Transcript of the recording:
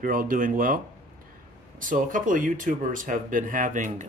You're all doing well. So a couple of YouTubers have been having